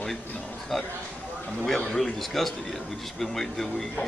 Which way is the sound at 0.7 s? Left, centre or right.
Centre.